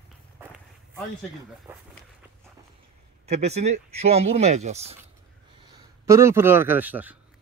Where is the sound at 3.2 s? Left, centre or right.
Centre.